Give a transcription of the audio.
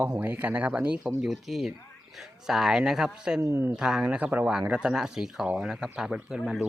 หวยกันนะครับ อันนี้ผมอยู่ที่ สายนะครับเส้นทางนะครับระหว่างรัตนศรีขอนะครับพาเพื่อนๆมาดู